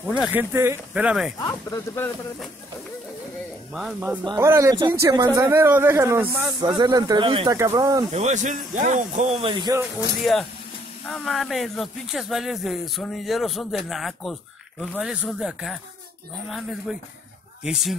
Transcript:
Una gente, espérame. Ah, espérate, espérate, espérate. Más, más, más. Órale, pinche manzanero, déjanos hacer la entrevista, cabrón. Te voy a decir cómo me dijeron un día. No mames, los pinches bailes de sonideros son de nacos. Los bailes son de acá. No mames, güey. Y sin